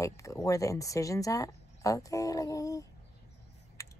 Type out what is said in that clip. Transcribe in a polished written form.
Like where the incision's at. Okay, look at me.